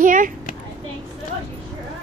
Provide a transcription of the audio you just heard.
Here? I think so. You sure are.